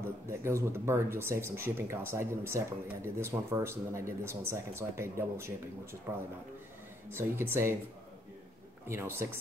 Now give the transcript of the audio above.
that goes with the bird, you'll save some shipping costs. I did them separately. I did this one first, and then I did this one second, so I paid double shipping, which is probably about, so you could save, you know, $6,